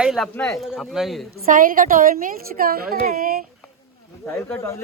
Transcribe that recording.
अपना है, अपना ही है. साहिल का टॉवेल मिल चुका है. साहिल का टॉयलेट.